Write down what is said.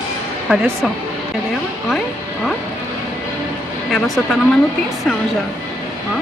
Olha só. Dela, olha, ó. Ela só tá na manutenção já. Ó.